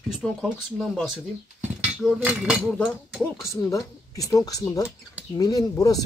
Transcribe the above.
Piston kol kısmından bahsedeyim. Gördüğünüz gibi burada kol kısmında, piston kısmında milin burası.